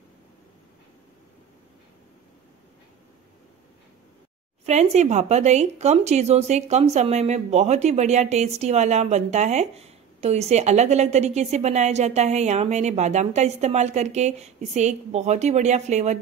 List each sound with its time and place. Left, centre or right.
4.6 s speech: right